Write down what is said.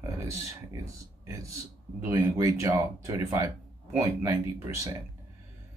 It's doing a great job, 35.90%.